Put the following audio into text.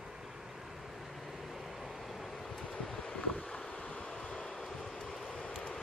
(no speech)